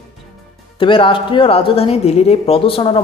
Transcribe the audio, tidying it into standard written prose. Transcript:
ତେବେ ରାଷ୍ଟ୍ରୀୟ ରାଜଧାନୀ ଦିଲ୍ଲୀରେ ପ୍ରଦୂଷଣର।